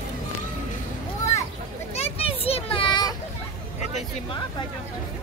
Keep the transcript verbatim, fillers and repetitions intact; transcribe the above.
Вот, вот это зима. Это зима, пойдем.